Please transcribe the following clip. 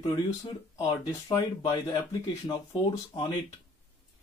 Produced or destroyed by the application of force on it.